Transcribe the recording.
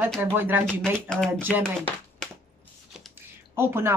Către voi, dragii mei gemeni. Open up.